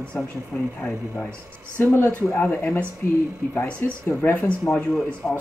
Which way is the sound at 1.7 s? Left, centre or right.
Left.